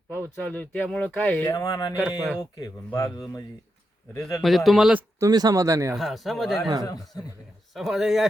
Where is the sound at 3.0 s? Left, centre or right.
Left.